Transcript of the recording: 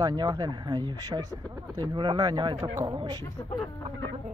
Laj nyob thiab na, yus saib tej hnub laj laj nyob tuaj kov ua si.